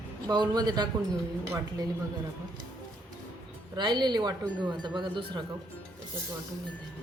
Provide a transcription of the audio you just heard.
बाउलमध्ये टाकून घेऊ वाटलेली भगर आपण. राहिलेली वाटून घेऊ आता. बघा, दुसरा कप त्याच्यात वाटून घेते.